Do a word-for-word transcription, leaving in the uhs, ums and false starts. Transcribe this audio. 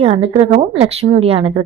அனுகிரகமும் லக்ஷ்மியுடைய அனுகிரகமும்.